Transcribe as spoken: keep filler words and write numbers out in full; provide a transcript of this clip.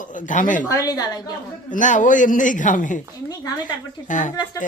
ঘামে। ঘরে দেওয়া লাগবে এখন। না, ও এমনিই ঘামে। এমনি ঘামে, তারপর হ্যাঁ। সানগ্লাসটা।